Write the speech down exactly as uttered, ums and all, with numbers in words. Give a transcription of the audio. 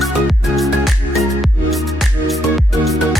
(no speech)